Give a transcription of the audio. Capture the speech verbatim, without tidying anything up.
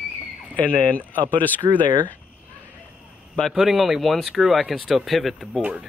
And then I'll put a screw there. By putting only one screw, I can still pivot the board.